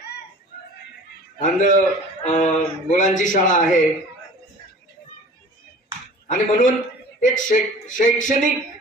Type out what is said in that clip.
अंध मुलांची शाळा आहे आणि म्हणून एक शैक्षणिक.